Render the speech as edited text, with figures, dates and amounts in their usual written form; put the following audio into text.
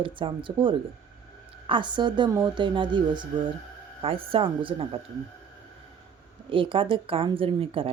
वरचं आमचं पोरगं असं दमवतंय ना दिवसभर, काय सांगूच नका तुम्ही. एखादं काम जर मी करायला.